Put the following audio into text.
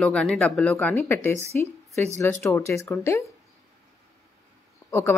కానీ డబ్బులో కానీ పెట్టేసి ఫ్రిడ్జ్లో స్టోర్ చేసుకుంటే ఒక